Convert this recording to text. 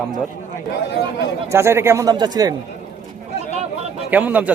দাম দর। চাচা, এটা কেমন দাম চাচ্ছিলেন? কেমন দাম?